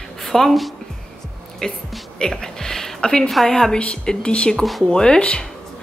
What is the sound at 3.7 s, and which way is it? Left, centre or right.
Speech, left.